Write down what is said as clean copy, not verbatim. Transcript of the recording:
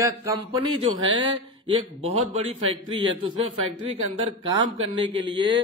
Company जो है एक बहुत बड़ी फैक्ट्री है, तो उसमें फैक्ट्री के अंदर काम करने के लिए।